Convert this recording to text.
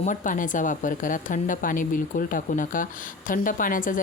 कोमट पाण्याचा वापर करा, थंड पाणी बिलकुल टाकू नका. थंड पाण्याचा जर